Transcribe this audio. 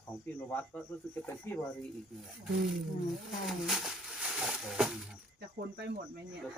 ของพี่นวัดก็รู้สึกจะเป็นพี่วารีอีกนี่แหละ อืม ใช่ ครับผมครับ จะคนไปหมดไหมเนี่ย แล้ว